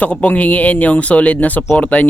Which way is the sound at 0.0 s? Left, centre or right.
Left.